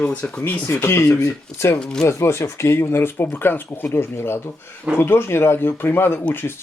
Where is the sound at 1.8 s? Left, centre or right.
Centre.